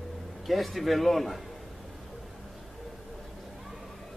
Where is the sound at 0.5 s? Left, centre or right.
Centre.